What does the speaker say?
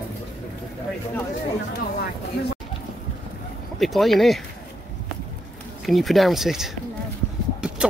What are they playing here? Can you pronounce it? No.